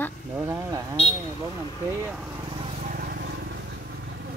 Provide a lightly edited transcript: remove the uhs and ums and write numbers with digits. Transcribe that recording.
Nửa tháng là hái 4-5 kg á.